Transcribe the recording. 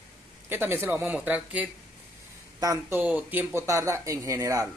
Que también se lo vamos a mostrar qué tanto tiempo tarda en generarlo.